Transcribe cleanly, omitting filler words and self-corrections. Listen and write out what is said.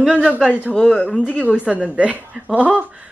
방금 전까지 저거 움직이고 있었는데, 어?